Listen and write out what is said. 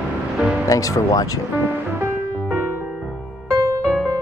Thanks for watching.